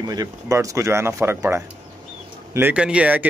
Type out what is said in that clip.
मुझे बर्ड्स को जो है ना फ़र्क पड़ा है। लेकिन ये है कि।